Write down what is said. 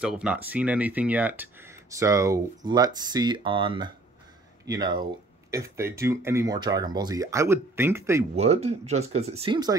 Still have not seen anything yet. So let's see on, you know, if they do any more Dragon Ball Z. I would think they would, just because it seems like